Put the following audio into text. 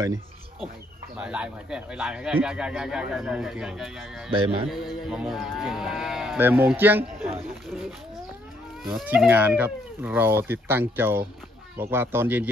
นี่ บ่ายโมงเจียง บ่ายโมงเจียงเนาะ ทีมงานครับ รอติดตั้งจอ บอกว่าตอนเย็นๆ